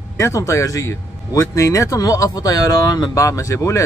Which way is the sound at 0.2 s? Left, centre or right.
Left.